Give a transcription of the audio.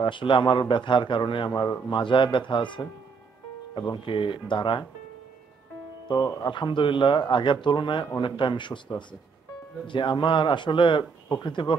আসলে আমার ব্যথার কারণে আমার মাজায় ব্যথা আছে এবং কি দাঁড়ায়। তো আলহামদুলিল্লাহ আগের তুলনায় অনেকটা আমি সুস্থ আছি। যে আমার আসলে প্রকৃতপক্ষে।